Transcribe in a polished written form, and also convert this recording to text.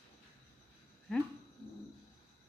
হ্যাঁ।